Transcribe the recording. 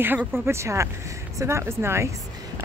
Have a proper chat. So that was nice.